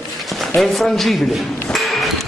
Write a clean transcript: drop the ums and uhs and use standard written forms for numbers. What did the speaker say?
È infrangibile.